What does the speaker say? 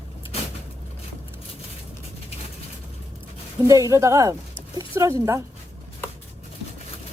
근데 이러다가 푹 쓰러진다.